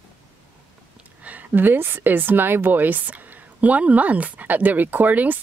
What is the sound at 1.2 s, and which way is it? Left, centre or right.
Speech, right.